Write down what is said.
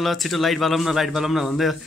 ल छिटो लाइट बालौँ न, लाइट बालौँ न भन्दै।